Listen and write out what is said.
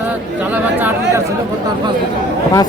জ্বালা বাচ্চা 8 লিটার ছিল, বর্তমান 5 লিটার। 5।